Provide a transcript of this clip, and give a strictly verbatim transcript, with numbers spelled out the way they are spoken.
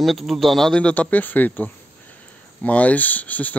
Do danado ainda tá perfeito, mas sistema.